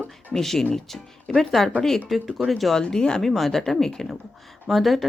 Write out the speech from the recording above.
মিশিয়ে নিচ্ছি। এবার তারপরে একটু একটু করে জল দিয়ে আমি ময়দাটা মেখে নেব। ময়দাটা।